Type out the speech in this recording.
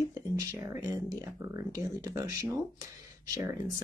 And share in the Upper Room Daily Devotional, share in